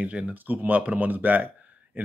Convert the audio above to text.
and scoop him up, put him on his back, and